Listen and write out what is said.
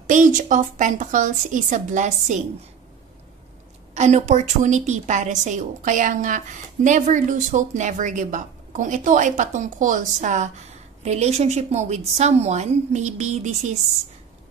Page of Pentacles is a blessing. An opportunity para sa'yo. Kaya nga, never lose hope, never give up. Kung ito ay patungkol sa relationship mo with someone, maybe this is